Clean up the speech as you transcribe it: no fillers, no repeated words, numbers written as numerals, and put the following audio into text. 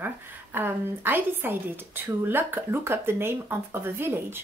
I decided to look up the name of a village.